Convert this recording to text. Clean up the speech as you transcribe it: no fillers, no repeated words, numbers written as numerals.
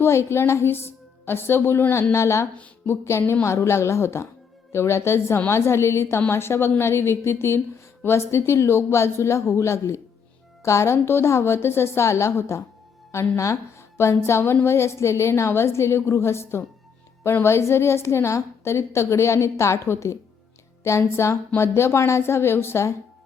तू ऐकलं नाहीस? असं बोलून अण्णाला बुक्क्यांनी मारू लागला होता. तेवढ्यातच जमा झालेली तमाशा बघणारी व्यक्तीतील वस्तीतील लोक बाजूला होऊ लागले, कारण तो धावतच असा आला होता. अण्णा 55 वय असलेले नावाजलेले गृहस्थ, पण वय जरी असले ना तरी तगडे आणि ताठ होते. त्यांचा मद्यपानाचा व्यवसाय.